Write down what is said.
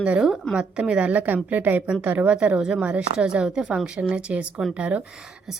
అందరూ మొత్తం ఇదల్లా కంప్లీట్ అయిపోయిన తర్వాత రోజు మరుసటి రోజు అయితే ఫంక్షన్ చేసుకుంటారు.